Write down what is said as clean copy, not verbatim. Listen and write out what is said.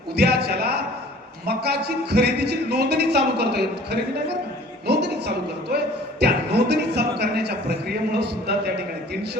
उद्याच्याला मकाची खरेदीची नोंदणी चालू करतोय, खरेदी नाही बरं का, नोंदणी चालू करतोय. त्या नोंदणी चालू करण्याच्या प्रक्रियेमुळे सुद्धा त्या ठिकाणी 300.